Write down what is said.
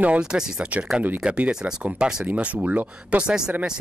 Inoltre si sta cercando di capire se la scomparsa di Masullo possa essere messa